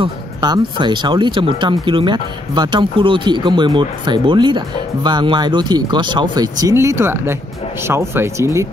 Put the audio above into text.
8,6 lít cho 100 km và trong khu đô thị có 11,4 lít ạ. Và ngoài đô thị có 6,9 lít thôi ạ. Đây, 6,9 lít.